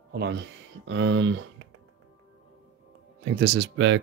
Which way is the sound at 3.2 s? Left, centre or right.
Right.